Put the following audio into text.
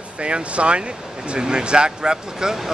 Fans sign it. It's an exact replica.